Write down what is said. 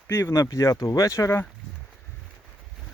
4:30 вечора.